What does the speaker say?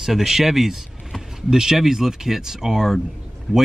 So the Chevy's lift kits are way